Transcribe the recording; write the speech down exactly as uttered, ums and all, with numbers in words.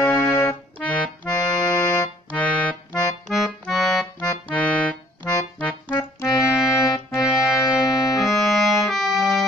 (no speech)